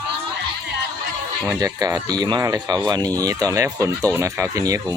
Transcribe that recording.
บรรยากาศดีมากเลยครับ วันนี้ตอนแรกฝนตกนะครับ ทีนี้ผม